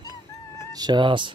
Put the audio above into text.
Сейчас.